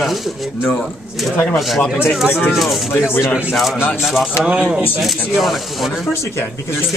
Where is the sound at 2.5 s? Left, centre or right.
Centre.